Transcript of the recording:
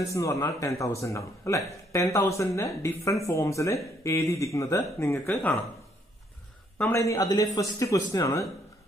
എന്ന് പറഞ്ഞാൽ 10,000 ആണ്, അല്ലെ? 10,000-നെ ഡിഫറെന്റ് ഫോംസിൽ എഴുതിയിരിക്കുന്നത് നിങ്ങൾക്ക് കാണാം. നമ്മളിനി അതിലെ ഫസ്റ്റ് ക്വസ്റ്റ്യൻ ആണ്.